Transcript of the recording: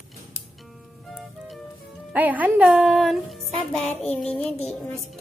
Ayo Handon. Sabar, ininya dimasukin.